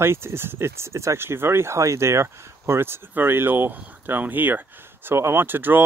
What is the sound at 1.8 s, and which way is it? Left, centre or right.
Speech, right.